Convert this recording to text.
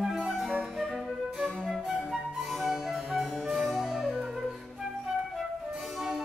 (no speech)